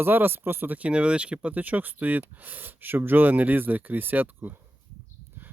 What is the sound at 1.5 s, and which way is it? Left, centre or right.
Speech, right.